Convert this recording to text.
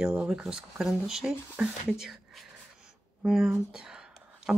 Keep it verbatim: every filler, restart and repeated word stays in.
Делала выкраску карандашей этих. Вот.